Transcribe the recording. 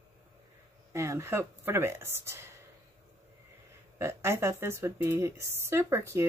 And hope for the best. But I thought this would be super cute.